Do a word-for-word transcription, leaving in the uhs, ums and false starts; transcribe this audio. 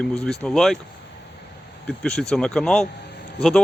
Йому, звісно, лайк. Підпишіться на канал. Задавайте.